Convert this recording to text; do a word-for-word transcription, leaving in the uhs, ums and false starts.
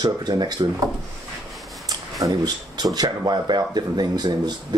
Interpreter next to him, and he was sort of chatting away about different things, and it was.